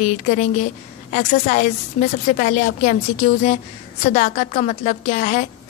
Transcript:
Read करेंगे। Exercise में सबसे पहले आपके MCQs हैं। सदाकत का मतलब क्या है?